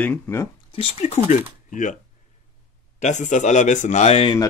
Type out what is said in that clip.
Ne? Die Spielkugel hier. Das ist das Allerbeste. Nein,